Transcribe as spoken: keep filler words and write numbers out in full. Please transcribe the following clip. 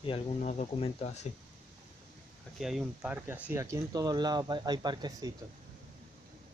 Y algunos documentos así. Aquí hay un parque así, aquí en todos lados hay parquecitos.